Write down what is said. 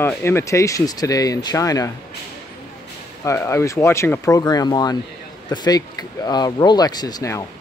Imitations today in China. I was watching a program on the fake Rolexes now.